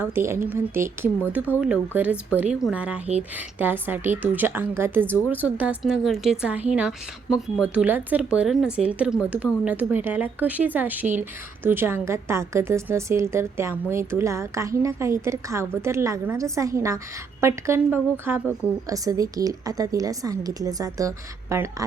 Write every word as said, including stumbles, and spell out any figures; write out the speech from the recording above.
लावते आणि म्हणते की मधुभाऊ लवकरच बरे होणार आहेत, त्यासाठी तुझ्या अंगात जोरसुद्धा असणं गरजेचं आहे ना. मग म तुलाच जर बरं नसेल तर मधुभाऊंना तू भेटायला कशी जाशील? तुझ्या अंगात ताकदच नसेल तर त्यामुळे तुला काही ना काही तर खावं तर लागणारच आहे ना. पटकन बघू खा बघू असं देखील आता तिला सांगितलं जातं. पण.